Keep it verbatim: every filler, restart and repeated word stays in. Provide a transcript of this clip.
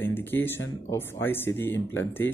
Indication of I C D implantation.